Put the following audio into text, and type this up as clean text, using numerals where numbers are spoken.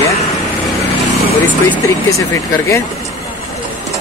है। और इसको इस तरीके से फिट करके।